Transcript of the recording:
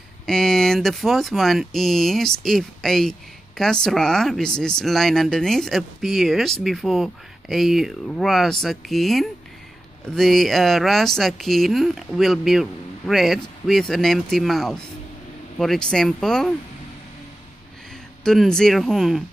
And the fourth one is if a kasra, which is line underneath, appears before a ra sakin, the ra sakin will be read with an empty mouth. For example, tunzirhum.